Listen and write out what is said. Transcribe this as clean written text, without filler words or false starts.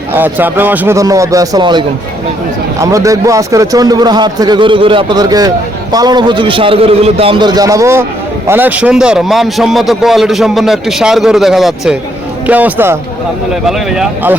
আচ্ছা, আপনাকে অসংখ্য ধন্যবাদ ভাই, আসসালামু আলাইকুম। আমরা দেখবো আজকের চণ্ডীপুরা হাট থেকে গরু গরু আপনাদেরকে পালন উপযোগী সার গরুগুলোর দাম দর জানাবো। অনেক সুন্দর মানসম্মত কোয়ালিটি সম্পন্ন একটি সার গরু দেখা যাচ্ছে। কি অবস্থা? আলহামদুলিল্লাহ ভালোই ভাইয়া।